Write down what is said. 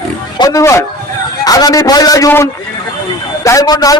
বন্ধুগণ, আগামী 1 June diamond.